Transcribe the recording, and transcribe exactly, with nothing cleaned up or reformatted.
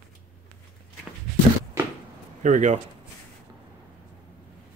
Here we go.